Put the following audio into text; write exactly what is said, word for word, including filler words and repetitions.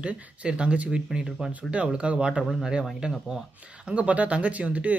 சரி தங்கச்சி வெயிட் பண்ணிட்டு இருப்பான்னு சொல்லிட்டு அவளுக்காக வாட்டர் பலூன் நிறையா வாங்கிட்டு அங்கே போவான். அங்கே பார்த்தா தங்கச்சி வந்துட்டு.